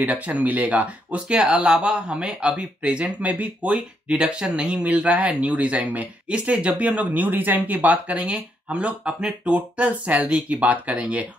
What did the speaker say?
Deduction मिलेगा। उसके अलावा हमें अभी प्रेजेंट में भी कोई डिडक्शन नहीं मिल रहा है न्यू रिजाइम में। इसलिए जब भी हम लोग न्यू रिजाइम की बात करेंगे, हम लोग अपने टोटल सैलरी की बात करेंगे।